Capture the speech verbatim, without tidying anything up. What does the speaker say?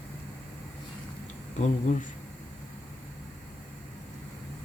Bulgur.